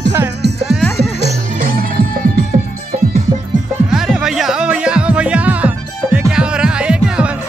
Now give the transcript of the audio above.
अरे भैया, ओ भैया, ओ भैया, ये क्या हो रहा है, ये क्या हो रहा है?